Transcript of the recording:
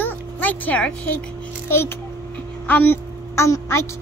Like carrot cake.